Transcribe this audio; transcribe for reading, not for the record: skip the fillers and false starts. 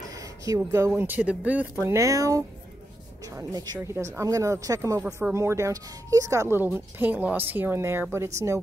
He will go into the booth for now. Trying to make sure he doesn't. I'm going to check him over for more damage. He's got little paint loss here and there, but it's no